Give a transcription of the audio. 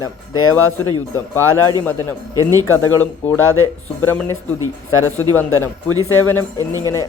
ദേവാസുര യുദ്ധം, പാലാഴി മഥനം എന്നീ കഥകളും കൂടാതെ സുബ്രഹ്മണ്യസ്തുതി, സരസ്വതി വന്ദനം, പുലിസേവനം എന്നിങ്ങനെ